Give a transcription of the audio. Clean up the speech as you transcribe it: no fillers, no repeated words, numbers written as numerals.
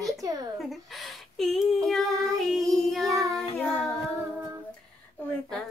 E-I-E-I-O. With a